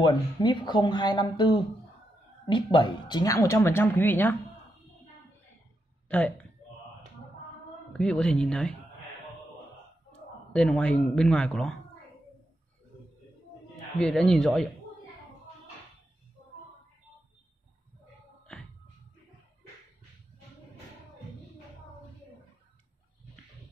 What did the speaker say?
Nguồn MIP 0254 Deep 7 chính hãng 100% quý vị nhá. Đây, quý vị có thể nhìn thấy. Đây là ngoại hình bên ngoài của nó. Quý vị đã nhìn rõ chưa?